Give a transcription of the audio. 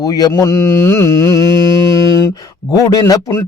యమున్ గూడిన.